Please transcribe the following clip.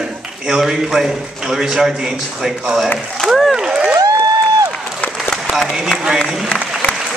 Hillary Jardine, she played Colette. Amy Graney.